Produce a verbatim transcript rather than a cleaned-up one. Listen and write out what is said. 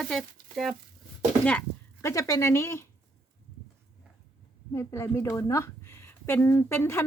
จะจะ เนี่ยก็จะเป็นอันนี้ ไม่เป็นไรไม่โดนเนาะ เป็นเป็นถ